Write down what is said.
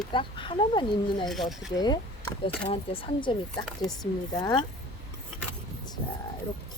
딱 하나만 있는 아이가 어떻게 저한테 선점이 딱 됐습니다. 자, 이렇게.